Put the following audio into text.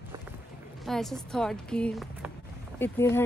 I just thought कि इतनी ठंड।